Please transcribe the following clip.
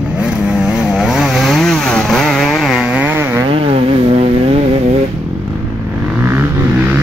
(no speech)